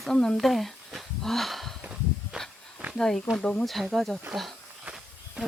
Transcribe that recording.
썼는데, 아, 나 이거 너무 잘 가져왔다.